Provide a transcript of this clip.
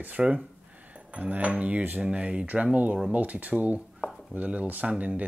Through, and then using a Dremmel or a multi-tool with a little sanding